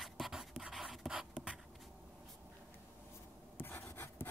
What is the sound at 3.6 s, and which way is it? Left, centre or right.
Writing, left.